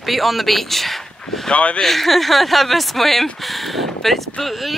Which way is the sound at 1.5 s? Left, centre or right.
Left.